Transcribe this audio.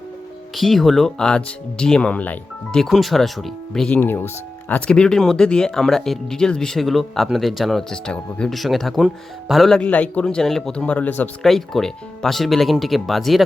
কী হলো আজ ডিএ মামলায়, দেখুন সরাসরি ব্রেকিং নিউজ। আজকে ভিডিওটির মধ্যে দিয়ে আমরা এর ডিটেলস বিষয়গুলো আপনাদের জানানোর চেষ্টা করব। ভিডিওটির সঙ্গে থাকুন, ভালো লাগলে লাইক করুন, চ্যানেলে প্রথমবার হলে সাবস্ক্রাইব করে পাশের বেল আইকনটিকে বাজিয়ে।